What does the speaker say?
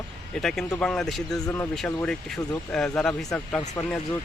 এটা কিন্তু বাংলাদেশিদের জন্য বিশাল বড় একটি সুযোগ। যারা ভিসা ট্রান্সফার নিয়ে।